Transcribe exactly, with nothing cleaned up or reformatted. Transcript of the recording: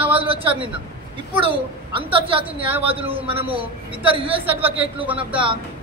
న్యాయవాదులు వచ్చారు నిన్న. ఇప్పుడు అంతర్జాతీయ న్యాయవాదులు మనము ఇద్దరు యుఎస్ అడ్వకేట్లు, one of the.